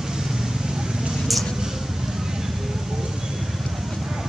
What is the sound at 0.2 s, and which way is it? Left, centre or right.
Vehicle, centre.